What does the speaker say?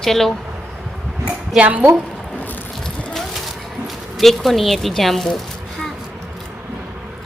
ચલો, જાંબુ દેખો નિયતિ, જાંબુ.